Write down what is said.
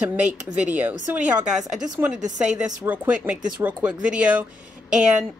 To make videos. So anyhow, guys, I just wanted to say this real quick, make this real quick video. And